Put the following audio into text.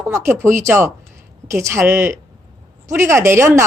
조그맣게 보이죠? 이렇게 잘 뿌리가 내렸나.